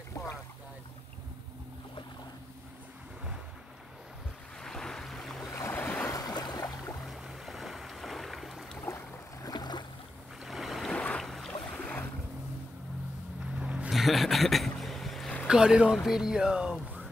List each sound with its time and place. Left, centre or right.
0.2 s boat: left
4.6 s boat: centre
5.6 s boat: left
6.0 s boat: left
7.1 s boat: centre
8.8 s boat: left
9.5 s boat: left
10.4 s boat: centre
10.9 s boat: centre
13.6 s vehicle: centre
13.9 s boat: centre
15.4 s speech: centre